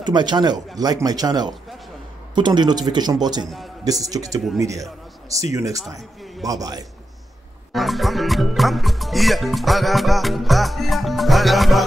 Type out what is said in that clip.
To my channel, like my channel, put on the notification button. This is Chokitable Media. See you next time. Bye bye. Yeah.